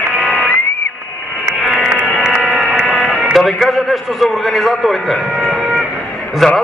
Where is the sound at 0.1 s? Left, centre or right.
Right.